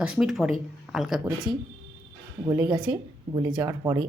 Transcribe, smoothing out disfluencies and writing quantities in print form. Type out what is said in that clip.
10 minute পরে আলগা করেছি, গলে গেছে। গলে যাওয়ার পরে।